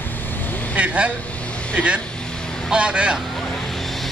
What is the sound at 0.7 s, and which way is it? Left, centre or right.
Speech, right.